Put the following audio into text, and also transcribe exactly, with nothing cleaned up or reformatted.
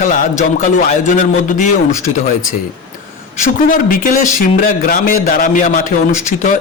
খেলা জমকালো আয়োজনের মধ্য দিয়ে অনুষ্ঠিত হয়েছে। শুক্রবার বিকেলে সিমরা গ্রামে দারামিয়া মাঠে অনুষ্ঠিত।